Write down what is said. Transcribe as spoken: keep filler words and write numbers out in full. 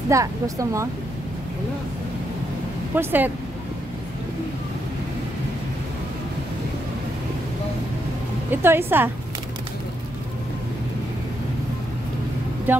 Da, gusto mo? Wala. Puset. Ito isa.